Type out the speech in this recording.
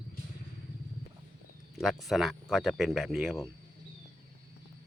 ลักษณะก็จะเป็นแบบนี้ครับผม